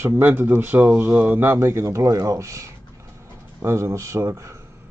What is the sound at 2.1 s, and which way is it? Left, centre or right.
Speech, right.